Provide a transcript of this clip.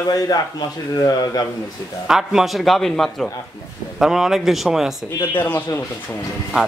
ভাই এটা 8 মাসের গাভীন হয়েছে এটা। 8 মাসের গাভীন মাত্র? 8 মাস। তার মানে অনেকদিন সময় আছে। এটা 1.5 মাসের মতন সময় লাগবে।